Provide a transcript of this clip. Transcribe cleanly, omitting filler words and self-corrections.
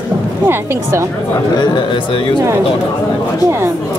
Yeah, I think so. It's a useful dog. Yeah.